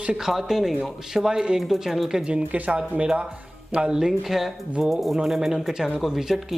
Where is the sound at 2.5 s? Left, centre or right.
Right.